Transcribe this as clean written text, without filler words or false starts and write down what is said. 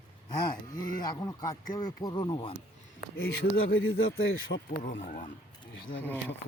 হ্যাঁ, এই এখনো কাটতে হবে পুরোনো বান। এই সোজা করে যাতে সব পুরোনো বান, এই সোজা করে সব।